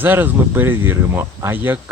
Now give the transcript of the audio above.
Зараз ми перевіримо, а як.